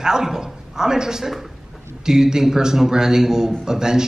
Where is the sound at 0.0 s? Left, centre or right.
Centre.